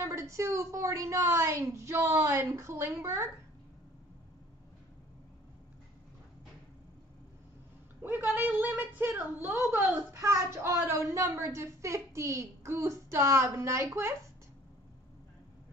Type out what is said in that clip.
Number to 249, John Klingberg. We've got a limited logos patch auto number to 50, Gustav Nyquist.